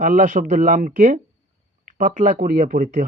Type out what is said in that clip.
আল্লাহ শব্দের লামকে পাতলা করিয়া পড়িতে।